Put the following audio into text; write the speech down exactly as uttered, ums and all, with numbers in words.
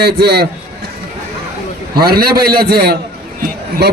यायचं. हरण्या बैलाचं.